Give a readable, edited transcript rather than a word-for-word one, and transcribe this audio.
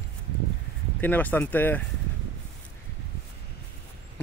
Tiene bastante.